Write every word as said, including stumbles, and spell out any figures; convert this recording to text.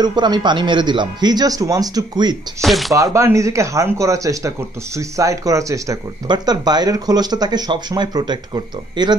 উপর আমি পানি মেরে দিলাম। He just wants to quit. সে বারবার নিজেকে হার্ম করার চেষ্টা করতো, সুইসাইড করার চেষ্টা করতো, বাট তার বাইরের খোলসটা তাকে সবসময় প্রোটেক্ট করতো। এটা।